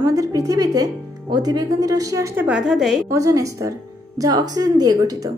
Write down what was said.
আমাদের পৃথিবীতে অতিবেগুনি রশ্মি আসতে বাধা দেয় ওজোন স্তর, যা অক্সিজেন দিয়ে গঠিত।